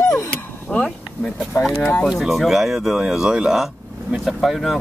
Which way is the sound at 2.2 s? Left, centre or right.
Centre.